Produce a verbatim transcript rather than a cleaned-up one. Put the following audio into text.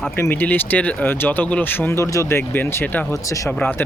আপনি মিডল ইস্টের যতগুলো সৌন্দর্য দেখবেন সেটা হচ্ছে সব রাতের।